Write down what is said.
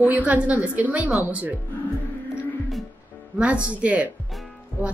こういう感じなんですけど、まあ今は面白い。マジで。終わ。